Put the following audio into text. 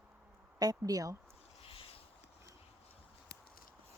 แป๊บเดียว